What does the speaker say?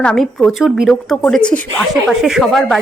আমি প্রচুর বিরক্ত করেছি আশেপাশে সবার বাড়ি।